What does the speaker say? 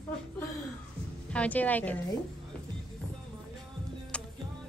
How do you like it?